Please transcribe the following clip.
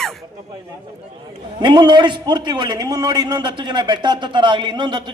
ನಿಮ್ಮನ್ನ ನೋಡಿ ಸ್ಫೂರ್ತಿಗೊಳ್ಳಿ, ನಿಮ್ಮನ್ನ ನೋಡಿ ಇನ್ನೊಂದು 10 ಜನ ಬೆಟ್ಟ ಹತ್ತೋ ತರ ಆಗ್ಲಿ, ಇನ್ನೊಂದು 10.